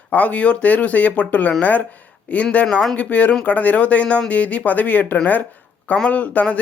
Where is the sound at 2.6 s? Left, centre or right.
Centre.